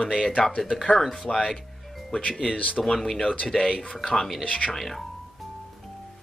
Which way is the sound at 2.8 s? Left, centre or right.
Centre.